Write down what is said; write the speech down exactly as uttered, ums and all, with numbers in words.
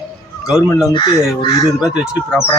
கவர்மெண்ட்டில் வந்துட்டு ஒரு இருபது பேர்த்த வச்சுட்டு ப்ராப்பராக.